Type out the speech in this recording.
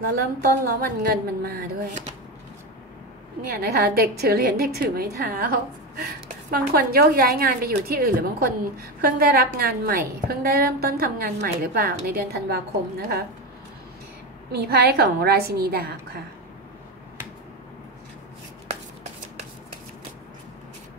แล้วเริ่มต้นแล้วมันเงินมันมาด้วย เนี่ยนะคะ เด็กถือเหรียญเด็กถือไม้เท้า บางคนโยกย้ายงานไปอยู่ที่อื่นหรือบางคนเพิ่งได้รับงานใหม่ เพิ่งได้เริ่มต้นทำงานใหม่หรือเปล่าในเดือนธันวาคมนะคะ มีไพ่ของราชินีดาบค่ะ